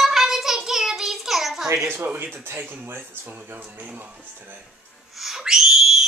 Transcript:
How to take care of these kind of puppies. Hey, guess what? We get to take him with us when we go over Meemaw's today.